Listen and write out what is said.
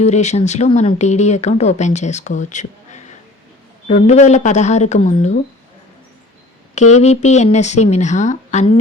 డ్యూరేషన్స్లో మనం TD account open చేసుకోవచ్చు. 2016కు ముందు కేవీపీ ఎన్ఎస్సి మినహా అన్ని.